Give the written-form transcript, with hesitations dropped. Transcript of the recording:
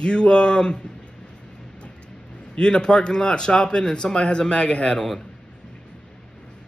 You in the parking lot shopping and somebody has a MAGA hat on.